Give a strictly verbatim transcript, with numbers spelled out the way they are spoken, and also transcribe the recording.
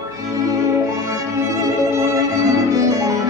(no speech)